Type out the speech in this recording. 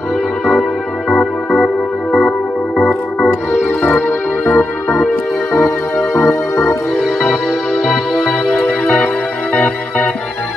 (no speech)